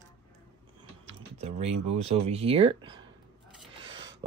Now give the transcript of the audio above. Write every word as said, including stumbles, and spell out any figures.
Put the rainbows over here.